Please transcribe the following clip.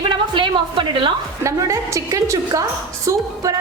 இப்போ நம்ம flame of பண்ணிடலாம். நம்மளோட சிக்கன் சுக்கா சூப்பராக.